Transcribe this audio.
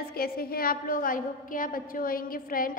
कैसे हैं आप लोग? I hope कि आप अच्छे होंगे। फ्रेंड,